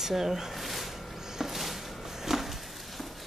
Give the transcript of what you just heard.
So.